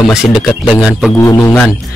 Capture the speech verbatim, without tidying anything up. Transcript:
Masih dekat dengan pegunungan.